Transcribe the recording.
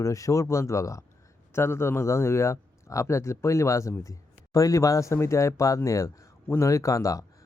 Video शेवटपर्यंत बघा. चला तर मग जाणून घेऊया आपल्यातील पहिली बाजार समिती. पहिली बाजार समिती आहे पारनेर उन्हाळी कांदा.